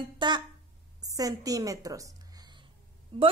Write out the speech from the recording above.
Centímetros. Voy